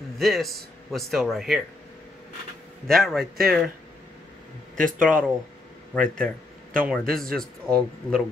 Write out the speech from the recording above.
This was still right here. That right there, this throttle right there. Don't worry, this is just all little.